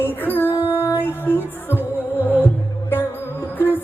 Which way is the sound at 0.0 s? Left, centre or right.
Left.